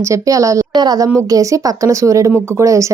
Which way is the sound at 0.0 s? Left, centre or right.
Right.